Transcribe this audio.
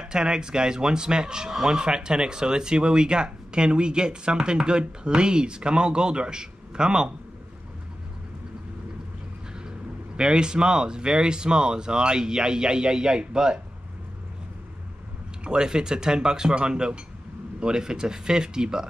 10x, guys. One smash, one fat 10x. So let's see what we got. Can we get something good, please? Come on, Gold Rush. Come on. Very smalls, very smalls. Ay, ay, ay, ay, ay. But what if it's a $10 for hundo? What if it's a $50?